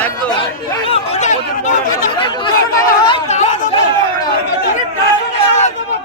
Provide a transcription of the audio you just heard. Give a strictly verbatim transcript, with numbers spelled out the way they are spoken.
একদম। প্রচুর।